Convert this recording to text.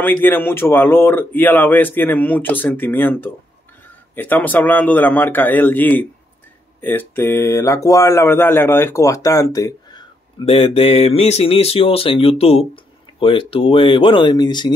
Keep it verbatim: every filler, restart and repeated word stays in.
Mí tiene mucho valor y a la vez tiene mucho sentimiento. Estamos hablando de la marca L G, este, la cual la verdad le agradezco bastante. Desde mis inicios en YouTube, pues tuve, bueno, de mis inicios.